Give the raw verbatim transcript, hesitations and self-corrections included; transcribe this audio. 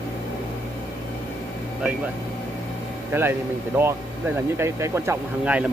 Đây vậy. Cái này thì mình phải đo. Đây là những cái cái quan trọng hàng ngày là.